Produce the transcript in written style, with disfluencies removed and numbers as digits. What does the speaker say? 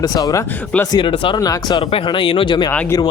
2,000 plus 2,000, 4,000 ರೂಪಾಯಿ ಹಣ ಏನೋ ಜಮೆ ಆಗಿರುವ.